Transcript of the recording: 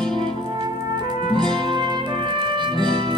(no speech)